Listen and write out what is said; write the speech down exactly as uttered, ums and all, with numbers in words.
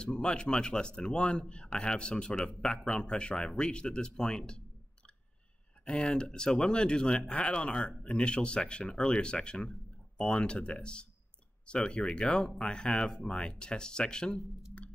Much, much less than one. I have some sort of background pressure I've reached at this point. And so what I'm gonna do is I'm gonna add on our initial section, earlier section, onto this. So here we go. I have my test section.